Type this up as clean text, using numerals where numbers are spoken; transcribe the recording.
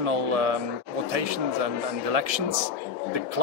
Votations and elections. The